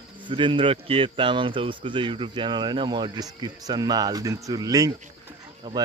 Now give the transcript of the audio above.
सुरेन्द्र के तामाङ छ उसको चाहिँ युट्युब च्यानल होइन, म डिस्क्रिप्सनमा हालिदिन्छु लिङ्क। तपाईँ।